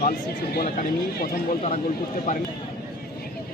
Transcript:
Balsi football academy প্রথম বল তারা গোল করতে পারেন।